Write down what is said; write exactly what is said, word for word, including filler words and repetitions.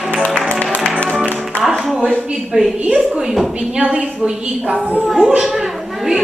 Аж ось під берізкою підняли свої капелюшки.